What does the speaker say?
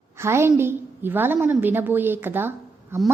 Hi అండి, ఇవాళ మనం వినబోయే కథ అమ్మ.